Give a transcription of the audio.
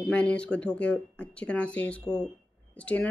मैंने इसको धो के अच्छी तरह से इसको स्ट्रेनर।